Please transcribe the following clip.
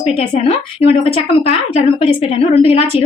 పెట్టేశాను. ఇదిగోండి ఒక చెక్క ముక్క ఇట్లా రెండు ముక్కలు చేసి పెట్టాను. 2 ఇలాచీలు.